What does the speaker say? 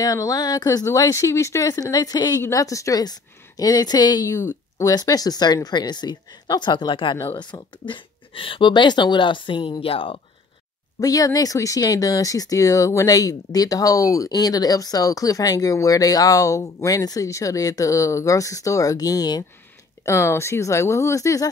Down the line, because the way she be stressing, and they tell you not to stress, and they tell you, well, especially certain pregnancy. Don't talk like I know or something. But based on what I've seen, y'all. But yeah, next week she ain't done. She still, when they did the whole end of the episode cliffhanger where they all ran into each other at the grocery store again, she was like, well, who is this? I